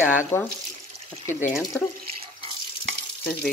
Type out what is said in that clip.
Água aqui dentro. Vocês veem.